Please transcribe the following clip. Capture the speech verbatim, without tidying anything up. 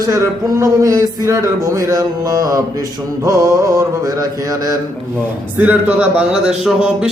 পুণ্যভূমি এই সিলেটের ভূমির আল্লাহ আপনি সুন্দরভাবে রাখিয়া নেন। সিলেট তথা বাংলাদেশ সহ।